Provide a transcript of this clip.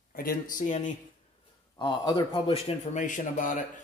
I didn't see any other published information about it.